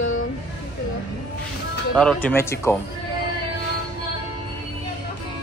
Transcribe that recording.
Taruh di Magicom.